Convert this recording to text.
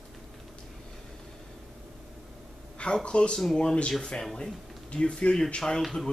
How close and warm is your family? Do you feel your childhood